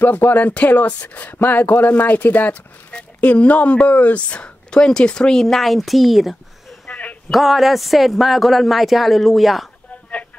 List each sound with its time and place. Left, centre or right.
0.0 s speech: left
3.0 s speech: left
4.6 s speech: centre
6.9 s a sound: left
7.2 s a man's voice: centre